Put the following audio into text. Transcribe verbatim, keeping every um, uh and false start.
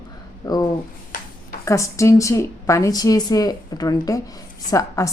కష్టించి పనిచేసేటువంటి స.